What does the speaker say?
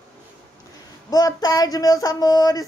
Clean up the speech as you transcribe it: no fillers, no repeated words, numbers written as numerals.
Boa tarde, meus amores.